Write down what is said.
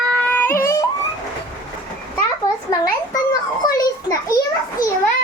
Tapos, mangan tan makukulis na imas-imas.